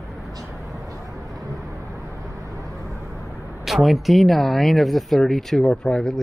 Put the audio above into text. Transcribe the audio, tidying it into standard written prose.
29 of the 32 are privately